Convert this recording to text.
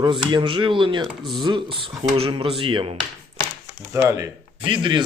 Роз'єм живлення з схожим роз'ємом. Далі.